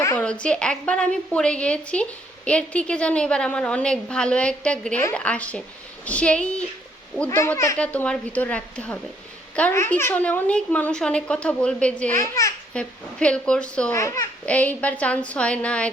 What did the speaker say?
করো যে একবার আমি পড়ে গিয়েছি, এর থেকে যেন এবার আমার অনেক ভালো একটা গ্রেড আসে, সেই উদ্যমতাটা তোমার ভিতর রাখতে হবে। কারণ পিছনে অনেক মানুষ অনেক কথা বলবে যে ফেল করছো, এইবার চান্স হয় না।